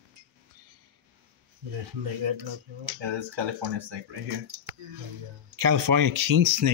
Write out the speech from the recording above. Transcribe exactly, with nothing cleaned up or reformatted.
Yeah, this is California snake right here. California king snake.